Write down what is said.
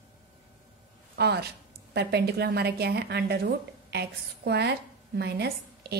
और परपेंडिकुलर हमारा क्या है, under root x square minus a।